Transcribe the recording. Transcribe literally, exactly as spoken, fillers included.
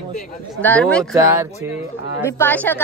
दो, चार, छः, आठ। बिपाशा।